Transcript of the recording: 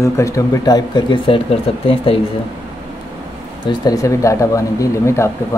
Custom पे type करके set कर सकते हैं इस तरीके से। तो इस तरीके से भी डाटा पाने की लिमिट आपके फ़ोन।